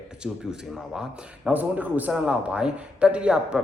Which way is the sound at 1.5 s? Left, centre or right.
Right.